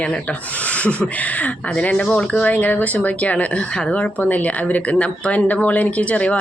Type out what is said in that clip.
കേട്ടോ. അതിന് എന്റെ മോൾക്ക് ഭയങ്കര കുശുമ്പൊക്കെയാണ്. അത് കുഴപ്പമൊന്നുമില്ല. അവർക്ക് അപ്പം എന്റെ മോളെ എനിക്ക് ചെറിയ.